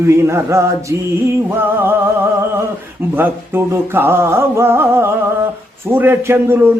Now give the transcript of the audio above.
వినరా జీవా భక్తుడు కావా. సూర్యచంద్రులు.